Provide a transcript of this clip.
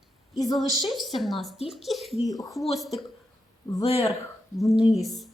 І залишився в нас тільки хвостик вверх, вниз.